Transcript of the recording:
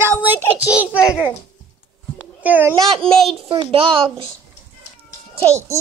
Don't lick a cheeseburger. They're not made for dogs to eat.